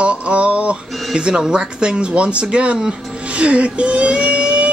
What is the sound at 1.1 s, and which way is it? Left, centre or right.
Speech, right.